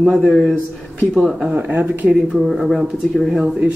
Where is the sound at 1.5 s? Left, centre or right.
Right.